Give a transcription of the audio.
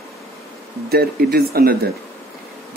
There it is another.